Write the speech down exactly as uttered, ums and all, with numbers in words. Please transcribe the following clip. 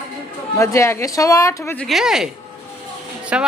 मजे आ गए। सवा आठ बज गए, सवा।